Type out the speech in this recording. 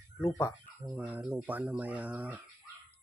Lupa. Yung lupa na may